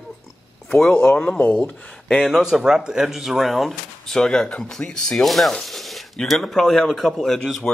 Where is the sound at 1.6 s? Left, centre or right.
Centre.